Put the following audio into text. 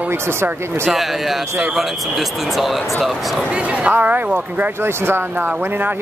Weeks to start getting yourself in shape. Start running some distance, all that stuff. So. All right, well, congratulations on winning out here.